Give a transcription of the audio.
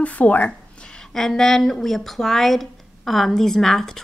4. And then we applied these math